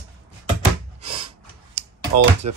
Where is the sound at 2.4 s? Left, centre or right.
Right.